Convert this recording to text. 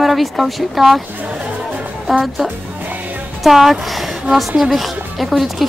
Kamerových zkouškách, tak vlastně bych jako vždycky.